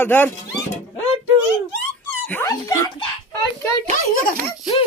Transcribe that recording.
धर।